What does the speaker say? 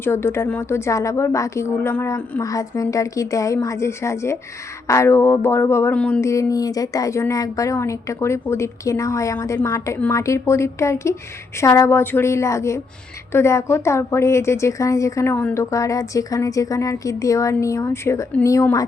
14টার মতো জ্বালাবো, বাকিগুলো আমার হাজব্যান্ড আর কি দেয় মাঝে সাঝে। আর ও বড় বাবার মন্দিরে নিয়ে যায়, তাই জন্য একবারে অনেকটা করে প্রদীপ কেনা হয়। আমাদের মাটির প্রদীপটা আর কি সারা বছরই লাগে। তো দেখো তারপরে এই যে যেখানে যেখানে অন্ধকার আর যেখানে যেখানে আর কি দেওয়ার নিয়ম, সে নিয়ম।